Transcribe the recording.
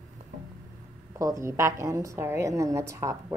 Pull the back end, sorry, and then the top.